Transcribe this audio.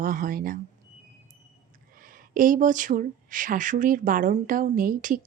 হয় না। এই বছর শাশুড়ির বারণটাও নেই ঠিক।